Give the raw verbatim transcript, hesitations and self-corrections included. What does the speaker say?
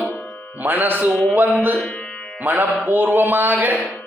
மனசு உவந்து மனப்பூர்வமாக.